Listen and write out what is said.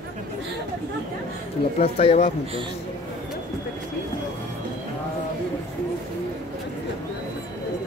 La plaza está ahí abajo, entonces.